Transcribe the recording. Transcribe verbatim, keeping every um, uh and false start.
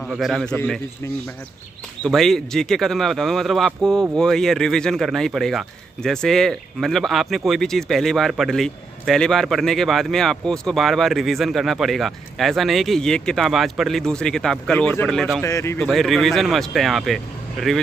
वगैरह में सब में। Reasoning, math. तो भाई जीके का तो मैं बता दूँ, मतलब आपको वो ये रिवीजन करना ही पड़ेगा। जैसे मतलब आपने कोई भी चीज़ पहली बार पढ़ ली, पहली बार पढ़ने के बाद में आपको उसको बार बार रिवीजन करना पड़ेगा। ऐसा नहीं कि ये किताब आज पढ़ ली, दूसरी किताब कल और पढ़ लेता हूँ। तो भाई रिवीजन मस्ट है यहाँ पे। रिवीजन।